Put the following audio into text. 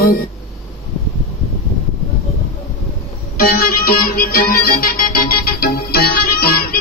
(no speech)